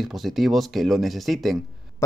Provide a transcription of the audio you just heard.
Dispositivos que lo necesiten.